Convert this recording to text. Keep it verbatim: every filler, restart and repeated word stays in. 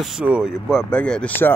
So your boy back at the shop.